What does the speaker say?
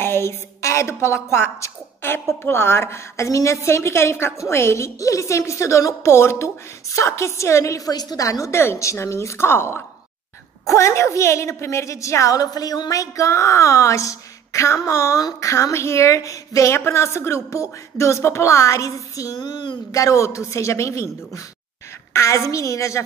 10, é do polo aquático, é popular, as meninas sempre querem ficar com ele e ele sempre estudou no Porto, só que esse ano ele foi estudar no Dante, na minha escola. Quando eu vi ele no primeiro dia de aula, eu falei: "Oh my gosh, come on, come here, venha para o nosso grupo dos populares, sim, garoto, seja bem-vindo." As meninas já